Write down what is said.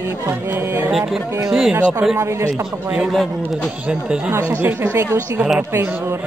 Pode dar, porque nós sí, no, por móviles tampouco é. Eu levo desde os 66 No, xa sei que eu sigo polo Facebook.